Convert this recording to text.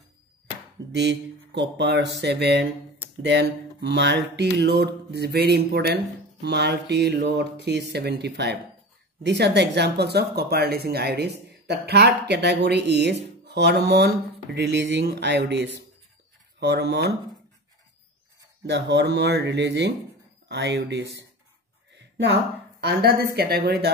The copper 7, then multi-load, this is very important, multi-load 375. These are the examples of copper releasing IUDs. The third category is hormone releasing IUDs. The hormone releasing IUDs. Now under this category, the